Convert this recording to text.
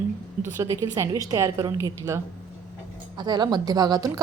दुसरं देखील सँडविच तयार करून घेतलं. आता याला मध्यभागातून.